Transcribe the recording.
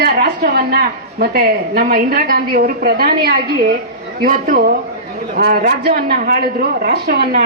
ರಾಷ್ಟ್ರವನ್ನ ಮತ್ತೆ ನಮ್ಮ ಇಂದಿರಾ ಗಾಂಧಿಯವರು ಪ್ರಧಾನಿಯಾಗಿ ಇವತ್ತು ರಾಜ್ಯವನ್ನ ಆಳಿದ್ರು, ರಾಷ್ಟ್ರವನ್ನ.